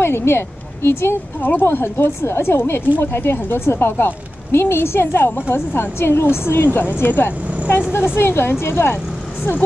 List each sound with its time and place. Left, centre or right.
0.0 s speech: left